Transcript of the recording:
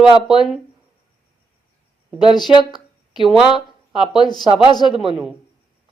आपण दर्शक किंवा आपण सभासद म्हणू.